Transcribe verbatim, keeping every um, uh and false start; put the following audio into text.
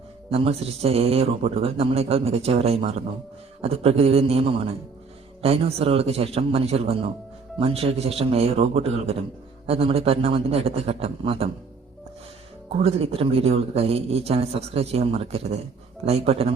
നമ്മൾ സൃഷ്ടിച്ച A I റോബോട്ടുകൾ നമ്മളെക്കാൾ മികച്ചവരായി മാറുന്നു. അത് പ്രകൃതിയുടെ നിയമമാണ്. ഡൈനോസറുകൾക്ക് ശേഷം മനുഷ്യർ വന്നു. മനുഷ്യർക്ക് ശേഷം എ I റോബോട്ടുകൾ വരും. അത് നമ്മുടെ പരിണാമത്തിന്റെ അടുത്ത ഘട്ടം മാത്രം. കൂടുതൽ ഇത്തരം വീഡിയോകൾക്കായി ഈ ചാനൽ സബ്സ്ക്രൈബ് ചെയ്യാൻ മറക്കരുത്. ലൈക്ക് ബട്ടണും.